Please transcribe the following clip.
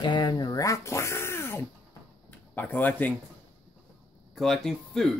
And rockin' by collecting food.